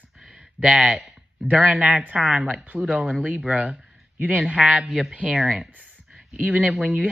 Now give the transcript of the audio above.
That during that time, like Pluto and Libra, you didn't have your parents. Even if when you